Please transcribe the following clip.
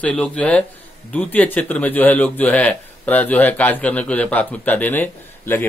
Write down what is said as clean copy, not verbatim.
से लोग जो है द्वितीय क्षेत्र में जो है लोग जो है कार्य करने को जो है प्राथमिकता देने लगे।